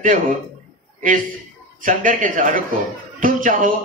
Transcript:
हो इस संकर के चारों को। तुम चाहो।